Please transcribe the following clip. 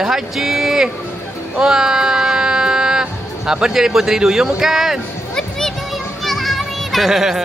Haji. Wah, apa jadi Putri Duyung bukan? Putri Duyungnya lari.